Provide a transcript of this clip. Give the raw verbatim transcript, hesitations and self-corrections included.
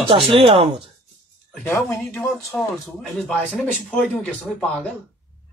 तसली आमुत। या वनी दिवान ژھانٛڈ ژٕ। أمِس باسہِ نا مےٚ چھُ فٲیدٕ وٕنکٮ۪س، ژٕ پاگل۔